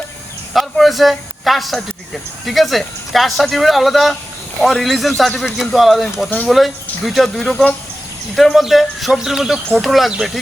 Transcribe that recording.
তারপরে আছে caste certificate, ঠিক আছে? কাস্ট সার্টিফিকেট আলাদা ও রিলিজন সার্টিফিকেট কিন্তু আলাদা। আমি প্রথমে বলি, দুইটা দুই রকম। এটার মধ্যে সবটির মধ্যে ফটো লাগবে, ঠিক।